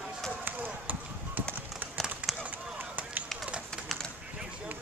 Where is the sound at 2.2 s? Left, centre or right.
Right.